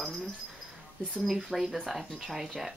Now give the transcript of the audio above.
There's some new flavours that I haven't tried yet.